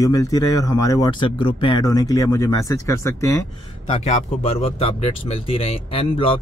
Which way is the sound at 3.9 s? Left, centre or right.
Left.